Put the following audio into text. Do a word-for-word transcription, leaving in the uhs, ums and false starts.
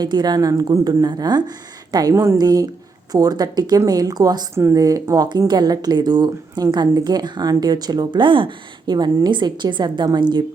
తీరా అని అనుకుంటున్నారా? టైం ఉంది, ఫోర్ థర్టీకే మేల్కు వస్తుంది, వాకింగ్కి వెళ్ళట్లేదు. ఇంక అందుకే ఆంటీ వచ్చే లోపల ఇవన్నీ సెట్ చేసేద్దామని చెప్పి.